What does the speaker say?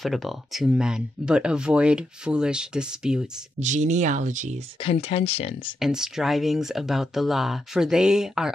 Profitable to men. But avoid foolish disputes, genealogies, contentions, and strivings about the law, for they are